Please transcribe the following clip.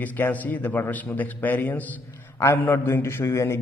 You can see the ButterSmooth experience. I'm not going to show you any